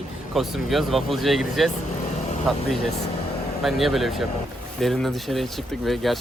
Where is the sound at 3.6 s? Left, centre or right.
Centre.